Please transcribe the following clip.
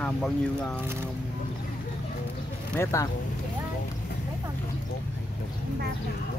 Bao nhiêu mét ta?